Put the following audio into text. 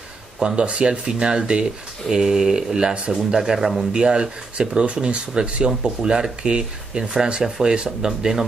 Cuando hacia el final de la Segunda Guerra Mundial se produjo una insurrección popular que en Francia fue denominada.